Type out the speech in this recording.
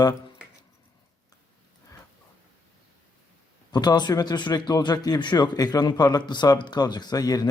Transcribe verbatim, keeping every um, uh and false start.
Potansiyometre sürekli olacak diye bir şey yok. Ekranın parlaklığı sabit kalacaksa yerine